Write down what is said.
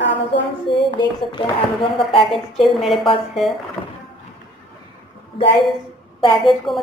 Amazon से देख सकते हैं, अमेज़न का पैकेज स्टिल मेरे पास है। गाइस, पैकेज को मैं